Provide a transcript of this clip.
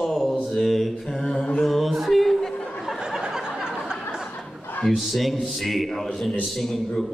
All the candles. You sing? See, I was in a singing group.